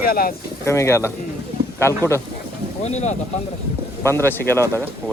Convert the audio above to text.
कमी गेला. काल कुठं? 1500. 1500 गेला होता का?